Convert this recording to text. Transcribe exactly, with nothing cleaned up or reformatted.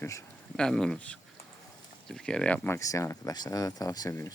Memnunuz. Türkiye'de yapmak isteyen arkadaşlara da tavsiye ediyoruz.